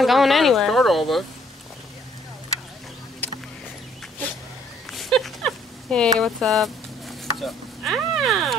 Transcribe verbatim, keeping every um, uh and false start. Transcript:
Going anywhere. Start all this. Hey, what's up? What's up? Ah!